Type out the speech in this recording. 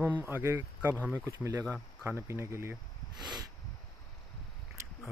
हम आगे कब हमें कुछ मिलेगा खाने पीने के लिए।